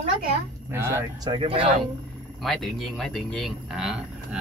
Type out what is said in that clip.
Đó kìa. Này xài cái máy không? Máy tự nhiên, máy tự nhiên. Đó.